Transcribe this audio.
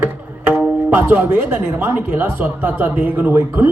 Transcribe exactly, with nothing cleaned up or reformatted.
पाचवा वेद निर्माण केला, स्वतःचा देह घेऊन वैकुंठ.